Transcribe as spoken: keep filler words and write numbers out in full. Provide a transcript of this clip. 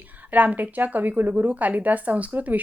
रामटेकच्या Kavikulaguru Kalidas Sanskrit.